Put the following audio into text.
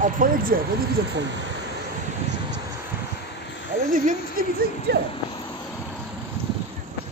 A twoje gdzie? Bo nie widzę twoich. Ale nie wiem, nie widzę ich gdzie.